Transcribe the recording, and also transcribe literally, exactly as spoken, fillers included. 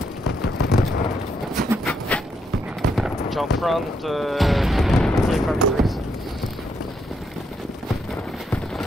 Jump front, uh, forty-five degrees.